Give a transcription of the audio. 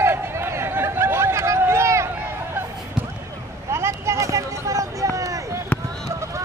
गलत जगह चटनी परोस दिया भाई।